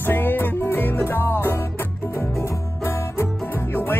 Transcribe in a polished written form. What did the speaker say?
In the dark. You